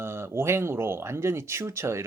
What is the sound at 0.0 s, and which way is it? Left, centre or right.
Speech, right.